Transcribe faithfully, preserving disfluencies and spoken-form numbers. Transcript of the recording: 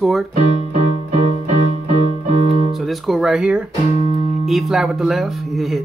Chord. So this chord right here, E flat with the left, you hit.